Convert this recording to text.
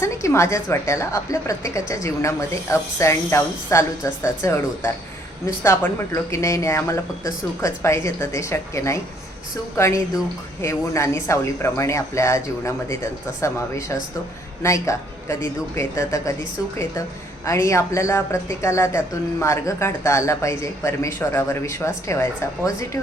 नाही की माझ्याच वाट्याला, आपल्या प्रत्येकाच्या जीवनामध्ये ups and downs चालूच असतात, चढ उतार. नुसतं आपण म्हटलो की नाही नाही, आम्हाला फक्त सुखच पाहिजे, तर ते शक्य नाही. सुख आणि दुःख हे ऊन आणि सावलीप्रमाणे आपल्या जीवनामध्ये त्यांचा समावेश असतो, नाही का? कधी दुःख येतं तर कधी सुख येतं आणि आपल्याला प्रत्येकाला त्यातून मार्ग काढता आला पाहिजे. परमेश्वरावर विश्वास ठेवायचा, पॉझिटिव्ह.